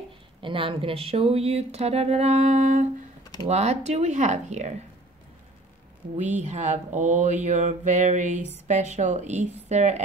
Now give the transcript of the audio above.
And I'm gonna show you, ta-da-da-da, what do we have here? We have all your very special Easter.